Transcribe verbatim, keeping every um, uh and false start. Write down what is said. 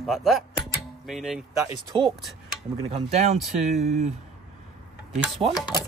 Like that, meaning that is torqued. And we're gonna come down to this one, I